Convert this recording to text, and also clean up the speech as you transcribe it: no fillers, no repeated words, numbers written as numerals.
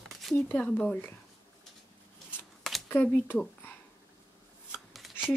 Hyperball. Kabuto.